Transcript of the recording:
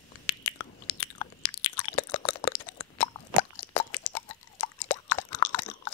(no speech)